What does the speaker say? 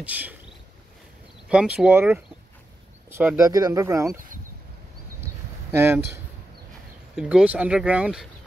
Which pumps water. So I dug it underground and it goes underground.